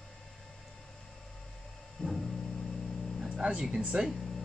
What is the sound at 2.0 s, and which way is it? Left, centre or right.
Music, left.